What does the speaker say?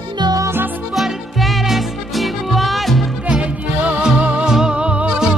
No más porque eres igual que yo.